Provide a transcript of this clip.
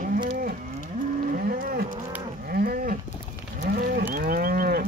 (no speech)